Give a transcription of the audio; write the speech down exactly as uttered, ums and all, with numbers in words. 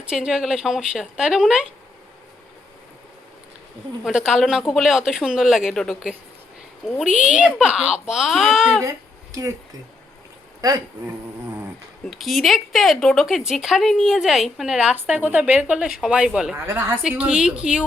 Change হয়ে গেলে সমস্যা, তাই না মনে হয়? ওটা কালো নাকু বলে অত সুন্দর লাগে ডোডোকে। ওরে বাবা, কি দেখতে? কি দেখতে? ডোডোকে যেখানে নিয়ে যাই, মানে রাস্তায় কোথাও বের করলে সবাই বলে যে কি কিউ।